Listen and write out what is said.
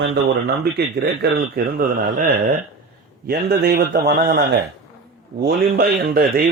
என்ற ஒரு நம்பிக்கை கிரேக்கர்களுக்கு இருந்ததுனால எந்த தெய்வத்தை வணங்கினாங்க? ஒலிம்பை என்ற தெய்வ.